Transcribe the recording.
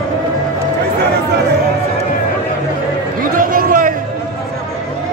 Doudou ngoog waay.